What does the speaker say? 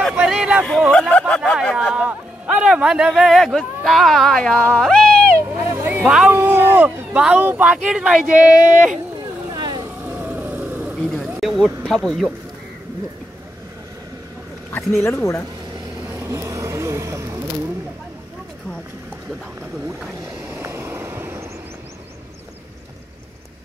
परीला बोला बनाया, अरे मन में गुस्सा आया. भाऊ भाऊ पाकिट पाहिजे. ओठा पोयो आधी नेलं ना थोडा.